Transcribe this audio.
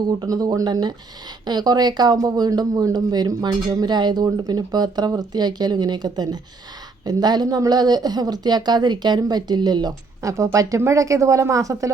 കൂട്ടുന്നത് കൊണ്ട് തന്നെ കുറേയൊക്കെ ആകുമ്പോൾ വീണ്ടും വീണ്ടും വരും. മൺചുമരായതുകൊണ്ട് പിന്നെ ഇപ്പോൾ എത്ര വൃത്തിയാക്കിയാലും ഇങ്ങനെയൊക്കെ തന്നെ. എന്തായാലും നമ്മളത് വൃത്തിയാക്കാതിരിക്കാനും പറ്റില്ലല്ലോ. അപ്പോൾ പറ്റുമ്പോഴൊക്കെ ഇതുപോലെ മാസത്തിൽ.